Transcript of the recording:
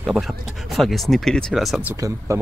Aber ich habe vergessen, die PDC-Leiste anzuklemmen. Weil